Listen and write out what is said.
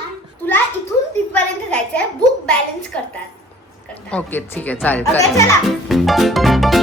तुला इथून तिथपर्यंत जायचंय, बुक बॅलन्स करतात करतात. ओके, ठीक आहे, चालेल. करेन. ओके, चला.